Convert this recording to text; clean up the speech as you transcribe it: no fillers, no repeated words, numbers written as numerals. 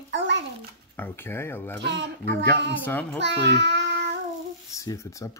11. Okay, 11. 10, We've gotten some, hopefully. 12. See if it's up.